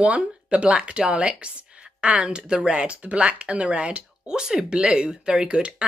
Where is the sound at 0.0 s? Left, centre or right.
Right.